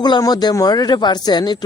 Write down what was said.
ওগুলোর মধ্যে মডারেটর পারছেন একটু।